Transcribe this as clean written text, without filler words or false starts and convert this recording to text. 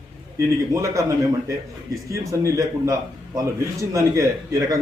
దీనికి మూల కారణం ఏమంటే ఈ స్కీమ్స్ అన్నీ లేకుండా వాళ్ళు నిలిచిన దానికే ఈ రకంగా.